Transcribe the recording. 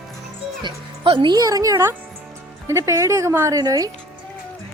ഓ, നീ ഇറങ്ങിയോടാ? നിന്റെ പേടിയൊക്കെ മാറിയോ നോയി?